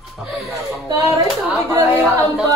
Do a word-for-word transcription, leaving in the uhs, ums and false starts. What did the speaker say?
Papahirapan ko. Taray, so bigla yung ambag.